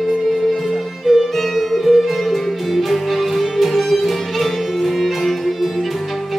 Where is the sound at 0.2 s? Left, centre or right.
Centre.